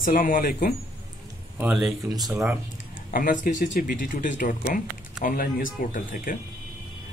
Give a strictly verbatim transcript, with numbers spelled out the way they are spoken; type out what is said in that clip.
আসসালামু আলাইকুম। ওয়ালাইকুম সালাম। আমরা আজকে এসেছি B D today's dot com online news portal থেকে।